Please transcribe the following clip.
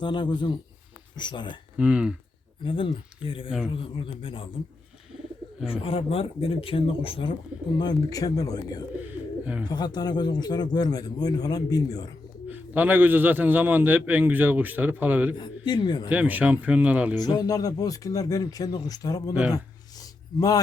Dana gözün kuşları. Anladın mı? Yeri ver. Evet. Oradan ben aldım. Şu Araplar benim kendi kuşlarım. Bunlar mükemmel oynuyor. Evet. Fakat dana gözün kuşlarını görmedim. Oyunu falan bilmiyorum. Dana gözü zaten zamanında hep en güzel kuşları para verip Bilmiyorum. değil mi? Şampiyonlar alıyordu. Şu onlar da bozkirler benim kendi kuşlarım. Bunlar da.